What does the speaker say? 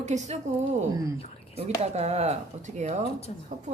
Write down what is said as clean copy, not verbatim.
이렇게 쓰고 여기다가 어떻게 해요? 퍼프.